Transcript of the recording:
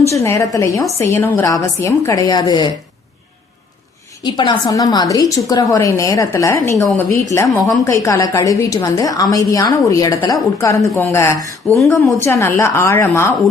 3 நேரத்திலையும் செய்யணுங்கிற அவசியம் கிடையாது. இப்ப நான் சொன்ன மாதிரி சுக்கிரஹோரை நேரத்துல நீங்க உங்க வீட்டுல முகம் கை காலை கழுவிட்டு வந்து அமைதியான ஒரு இடத்துல உட்கார்ந்துக்கோங்க. உங்க மூச்சை நல்லா ஆழமா